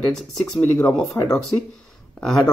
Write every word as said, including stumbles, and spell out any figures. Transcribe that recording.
Six milligram of hydroxy hydroxy.